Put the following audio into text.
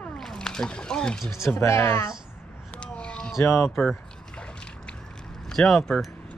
It's a bass. Jumper. Jumper.